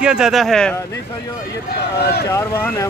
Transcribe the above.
ज़्यादा है? नहीं सर, ये 4 वाहन है।